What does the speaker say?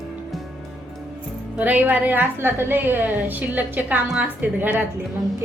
रविवारी असला तर लय शिल्लकचे कामं असतात घरातले, मग.